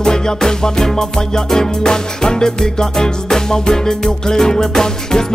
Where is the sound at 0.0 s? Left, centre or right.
Centre.